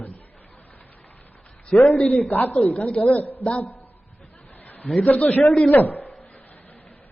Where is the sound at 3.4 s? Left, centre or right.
Left.